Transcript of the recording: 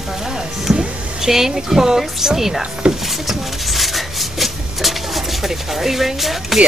For us. Jane, Nicole, Christina. 6 more weeks. That's a pretty card. Are you writing down? Yeah.